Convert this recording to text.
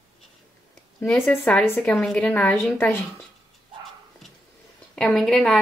Necessário, isso aqui é uma engrenagem, tá, gente? É uma engrenagem.